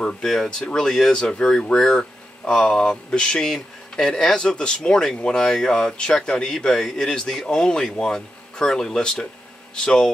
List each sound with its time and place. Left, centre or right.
0.0 s speech: centre
2.9 s speech: centre